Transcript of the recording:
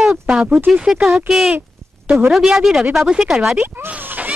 बाबूजी से कह के तोहरो बियाह भी रवि बाबू से करवा दी।